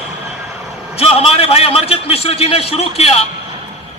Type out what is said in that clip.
जो हमारे भाई अमरजीत मिश्र जी ने शुरू किया।